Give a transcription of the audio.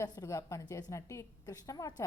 పనిచేసిన టి. కృష్ణమాచార్య.